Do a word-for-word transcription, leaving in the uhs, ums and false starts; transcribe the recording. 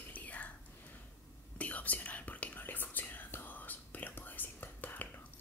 Digo opcional porque no le funciona a todos, pero podés intentarlo.